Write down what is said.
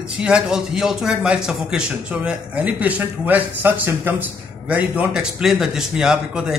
He also had mild suffocation. So any patient who has such symptoms where you don't explain the dyspnea, because the